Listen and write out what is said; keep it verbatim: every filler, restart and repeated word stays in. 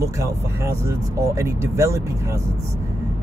Look out for hazards or any developing hazards.